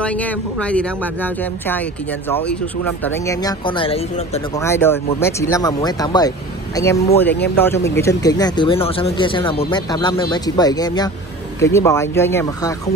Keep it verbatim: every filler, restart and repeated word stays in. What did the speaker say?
Anh em, hôm nay thì đang bàn giao cho em trai cái kính chắn gió Isuzu năm tấn anh em nhá. Con này là Isuzu năm tấn, nó có hai đời, một mét chín lăm và một mét tám bảy. Anh em mua thì anh em đo cho mình cái chân kính này từ bên nọ sang bên kia xem là một mét tám lăm hay một mét chín bảy anh em nhá. Kính như bảo hành cho anh em mà không.